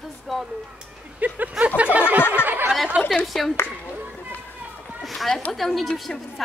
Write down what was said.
Do zgonu. Ale potem nie dziw się wcale.